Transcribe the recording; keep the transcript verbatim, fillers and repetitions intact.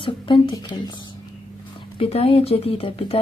Of Pentacles، بداية جديدة، بداية.